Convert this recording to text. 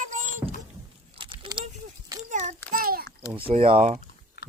이제 어때요? 없어요.